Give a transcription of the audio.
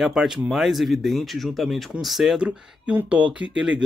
É a parte mais evidente, juntamente com o cedro e um toque elegante.